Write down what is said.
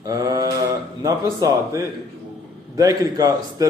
Написати декілька.